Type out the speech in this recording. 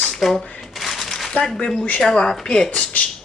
To tak bym musiała piec.